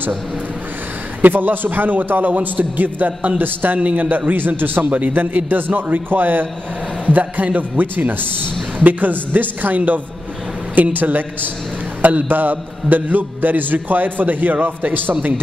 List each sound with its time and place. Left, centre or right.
1.2 s a man's voice: right
3.3 s a man's voice: right
3.8 s a man's voice: right
4.3 s a man's voice: right
4.8 s a man's voice: right
7.1 s a man's voice: right
7.5 s a man's voice: right
8.7 s a man's voice: right
9.3 s a man's voice: right